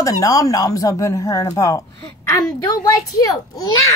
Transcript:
The nom-noms I've been hearing about. I'm doing right here.